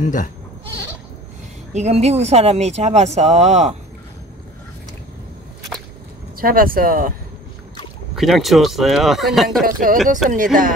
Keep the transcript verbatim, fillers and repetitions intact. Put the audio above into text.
이건 미국 사람이 잡아서 잡아서 그냥 주웠어요. 그냥 줘서 얻었습니다.